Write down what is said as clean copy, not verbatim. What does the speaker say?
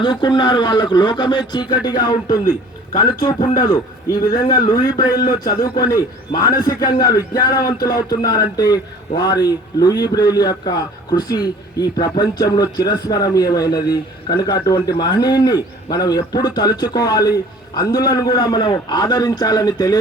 చదువుకున్నారు, వాళ్లకు లోకమే చీకటిగా ఉంటుంది, కనుచూపు ఉండదు. ఈ విధంగా లూయి బ్రెయిల్లో చదువుకొని మానసికంగా విజ్ఞానవంతులు అవుతున్నారంటే వారి లూయి బ్రెయిల్ యొక్క కృషి ఈ ప్రపంచంలో చిరస్మరణీయమైనది. కనుక అటువంటి మహనీయుని మనం ఎప్పుడు తలుచుకోవాలి, అందులను కూడా మనం ఆదరించాలని.